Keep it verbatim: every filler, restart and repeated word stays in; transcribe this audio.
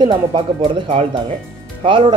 நம்ம பார்க்க போகிறது ஹால் தாங்க. ஹாலோட.